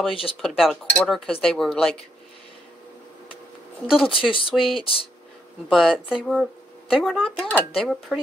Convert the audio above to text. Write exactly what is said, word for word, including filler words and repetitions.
Just put about a quarter because they were like a little too sweet, but they were they were not bad. They were pretty.